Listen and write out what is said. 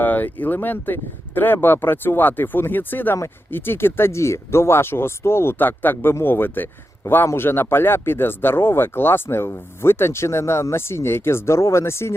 Елементи, треба працювати фунгіцидами, і тільки тоді до вашого столу, так би мовити, вам уже на поля піде здорове, класне, витончене насіння, яке здорове насіння.